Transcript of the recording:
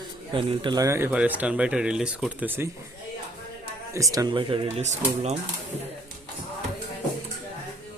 প্যানেলটা লাগা এবার স্ট্যান্ড বাইটা রিলিজ করতেছি। স্ট্যান্ড বাইটা রিলিজ করলাম।